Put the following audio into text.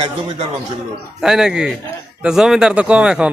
জমিদার বংশের লোক। তাই নাকি? তা জমিদার তো কম এখন।